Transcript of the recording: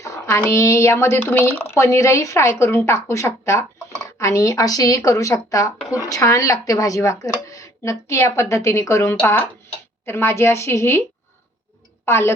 आणि यामध्ये तुम्ही पनीरही फ्राय करून टाकू शकता आणि अशीही करू शकता. खूप छान लागते भाजी भाकर. नक्की या पद्धतीने करून पहा. तर माझी अशी ही पालक.